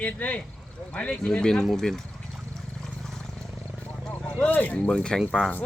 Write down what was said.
หมูบิน หมูบิน เบิ่งแข่งปลา.